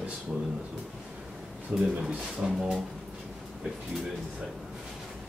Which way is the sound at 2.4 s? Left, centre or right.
Centre.